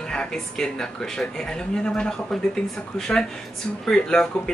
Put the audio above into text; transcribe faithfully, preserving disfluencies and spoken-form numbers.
Happy Skin na cushion. Eh, alam niyo naman ako pagdating sa cushion, super love ko.